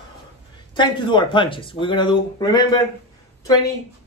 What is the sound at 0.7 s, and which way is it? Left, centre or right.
Speech, centre.